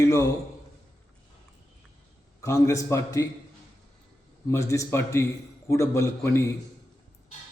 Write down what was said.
లో Congress party, Majlis party కూడబలుక్కొని.